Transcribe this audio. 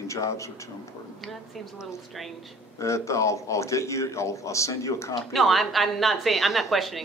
Jobs were too important. That seems a little strange. I'll send you a copy. No, I'm not saying, I'm not questioning.